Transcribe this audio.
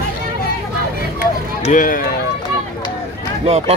Non.